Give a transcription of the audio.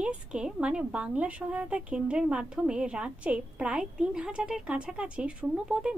BSK মানে বাংলা সহায়তা কেন্দ্রের মাধ্যমে রাজ্যে প্রায় 3000-এর কাছাকাছি শূন্য পদে।